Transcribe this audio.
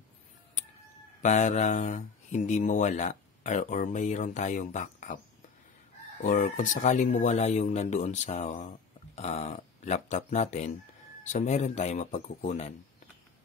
Para hindi mawala or mayroon tayong backup. Or kung sakaling mawala yung nandoon sa laptop natin, so meron tayong mapagkukunan.